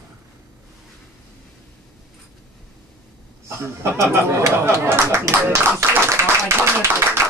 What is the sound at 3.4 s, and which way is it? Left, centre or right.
Speech, right.